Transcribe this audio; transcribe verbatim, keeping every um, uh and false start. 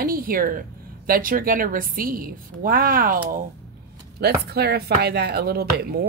Here that you're gonna receive. Wow. Let's clarify that a little bit more.